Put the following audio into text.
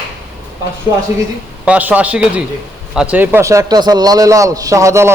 580 KG. 580 KG. আচ্ছা, এই পাশে একটা আছে লালে লাল শাহজালাল।